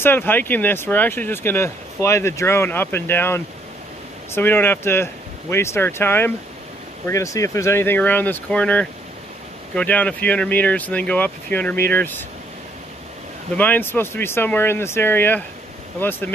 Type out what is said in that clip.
Instead of hiking this, we're actually just gonna fly the drone up and down so we don't have to waste our time. We're gonna see if there's anything around this corner, go down a few hundred meters and then go up a few hundred meters. The mine's supposed to be somewhere in this area, unless the